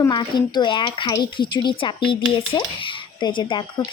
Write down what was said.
মা কিন্তু এক হাঁড়ি খিচুড়ি চাপিয়ে দিয়েছে। তো এই যে দেখো।